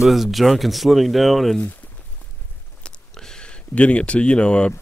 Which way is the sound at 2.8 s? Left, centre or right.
Left.